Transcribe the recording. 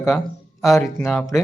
આ રીતના આપણે.